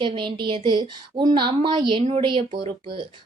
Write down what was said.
வேண்டியது உன் அம்மா என்னுடைய பொறுப்பு.